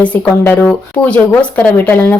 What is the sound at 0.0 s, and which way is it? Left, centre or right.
Speech, centre.